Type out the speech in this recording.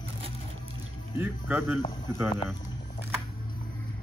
И кабель питания.